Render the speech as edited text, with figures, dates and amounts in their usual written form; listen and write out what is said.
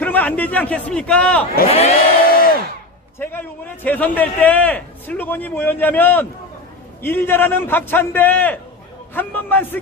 그러면 안 되지 않겠습니까? 네. 제가 요번에 재선될 때 슬로건이 뭐였냐면 일 잘하는 박찬대 한 번만 쓰.